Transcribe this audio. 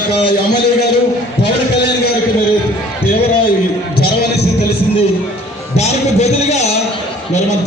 MLA గారు పవన్ కళ్యాణ్ గారికి మరి తీవ్ర జ్వరం అనేసి తెలిసింది. దానికి బదులుగా మరి మన